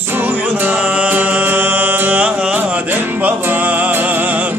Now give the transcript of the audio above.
Suyuna Adem Baba.